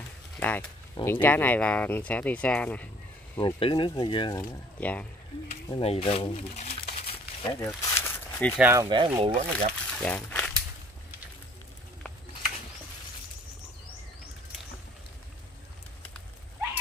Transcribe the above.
Đây, những trái này là sẽ đi xa nè. Này tưới nước hơi dơ rồi đó. Dạ. Cái này rồi vẽ được. Đi xa vẽ mùi quá nó gặp. Dạ.